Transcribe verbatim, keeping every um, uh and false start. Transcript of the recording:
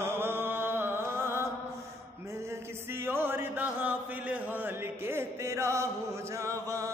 मैं किसी और दा हाँ फिलहाल के तेरा हो जावां।